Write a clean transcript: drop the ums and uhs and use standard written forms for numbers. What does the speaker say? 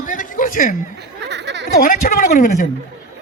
আপনি এটা কি করেছেন? এটা অনেক ছোট বড় করে ফেলেছেন।